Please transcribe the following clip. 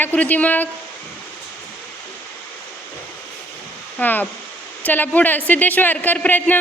आकृती मग. हां, चला पुढं. सिद्धेश्वर, कर प्रयत्न.